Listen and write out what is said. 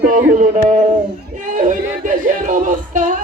হলো না। এই হইল দেশের অবস্থা।